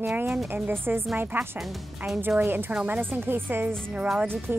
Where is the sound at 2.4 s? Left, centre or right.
Right.